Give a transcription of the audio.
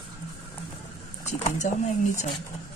Chicken চাও না এমনি চাও?